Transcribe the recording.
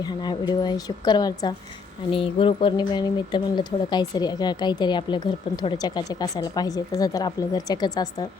हा व्हिडिओ आहे शुक्रवारचा आणि गुरुपौर्णिमेनिमित्त म्हणलं थोडं काहीतरी काहीतरी आपलं घर पण थोडं चकाचक असायला पाहिजे. तसं तर आपलं घर चकच असतं.